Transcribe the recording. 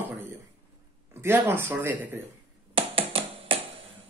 Con ello. Empieza con sordete, creo.